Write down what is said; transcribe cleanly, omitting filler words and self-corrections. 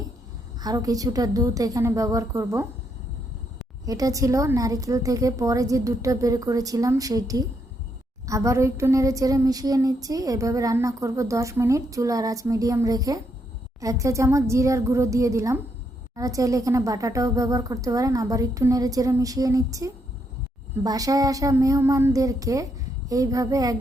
আরও কিছুটা দুধ এখানে ব্যবহার করব। এটা ছিল নারিকেল থেকে পরে যে দুধটা বের করেছিলাম সেইটি। আবারও একটু নেড়ে চেড়ে মিশিয়ে নিচ্ছি। এভাবে রান্না করব 10 মিনিট, চুলার আঁচ মিডিয়াম রেখে। 1 চা চামচ জিরার গুঁড়ো দিয়ে দিলাম। আপনারা চাইলে এখানে বাটাটাও ব্যবহার করতে পারেন। আবার একটু নেড়ে চেড়ে মিশিয়ে নিচ্ছি। বাসায় আসা মেহমানদেরকে এইভাবে।